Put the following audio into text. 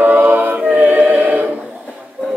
Of him.